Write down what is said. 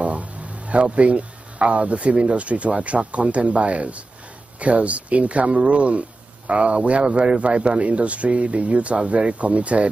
Helping the film industry to attract content buyers. Because in Cameroon, we have a very vibrant industry. The youths are very committed.